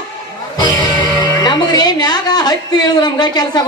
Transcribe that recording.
ನಮಗ್ರಿ ಮ್ಯಾಗ ಹತ್ತಿ ಇಳಿದು ನಮ್ಗ ಕೆಲಸ.